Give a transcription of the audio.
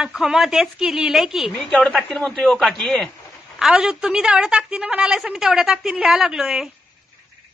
खम तेच की लिहिलंय की. मी केवढ्या ताकदीने म्हणतोय हो काकी. अहो, तुम्ही तेवढ्या ताकदीनं म्हणालाय, मी तेवढ्या ताकदीने लिहायला लागलोय.